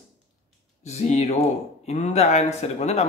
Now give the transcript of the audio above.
0. இந்த ஆன்சருக்கு வந்து நம்ம.